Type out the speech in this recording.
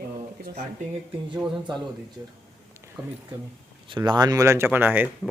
Starting एक 300 पासून चालू होते चेअर कमीत कमी. सो लहान मुलांच्या पण आहेत.